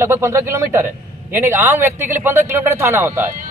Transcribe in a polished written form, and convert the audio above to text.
लगभग 15 किलोमीटर है, यानी आम व्यक्ति के लिए 15 किलोमीटर थाना होता है।